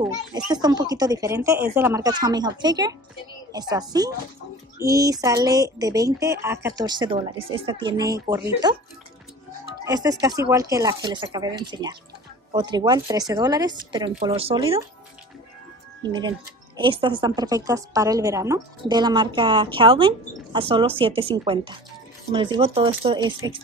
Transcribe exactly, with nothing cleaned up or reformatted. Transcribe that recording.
Esta está un poquito diferente, es de la marca Tommy Hilfiger. Es así y sale de veinte a catorce dólares. Esta tiene gorrito. Esta es casi igual que la que les acabé de enseñar. Otra igual, trece dólares, pero en color sólido. Y miren, estas están perfectas para el verano. De la marca Calvin a solo siete cincuenta. Como les digo, todo esto es